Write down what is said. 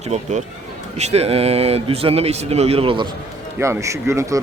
Kebap da var. İşte düzenleme istediğim bölgeler buralar. Yani şu görüntüler.